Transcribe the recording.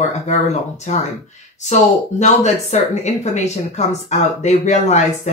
A very long time. So now that certain information comes out, they realize that.